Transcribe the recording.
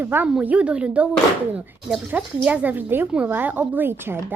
Вам мою доглядову рутину. Для початку я завжди вмиваю обличчя.